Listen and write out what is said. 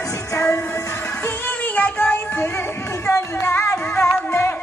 しちゃう。君が恋する人になるため。